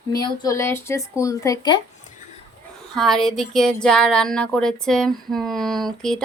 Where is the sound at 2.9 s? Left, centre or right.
Centre.